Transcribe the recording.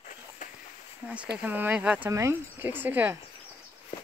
Mas quer que a mamãe vá também? O que que você quer?